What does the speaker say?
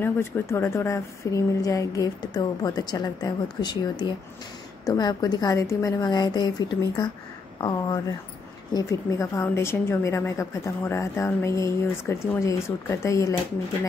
ना कुछ कुछ थोड़ा थोड़ा फ्री मिल जाए गिफ्ट तो बहुत अच्छा लगता है, बहुत खुशी होती है। तो मैं आपको दिखा देती हूँ, मैंने मंगाया था ये फिटमी का, और ये फिटमी का फाउंडेशन जो मेरा मेकअप ख़त्म हो रहा था और मैं यही यूज़ करती हूँ, मुझे ये सूट करता है। ये लैक्मे के।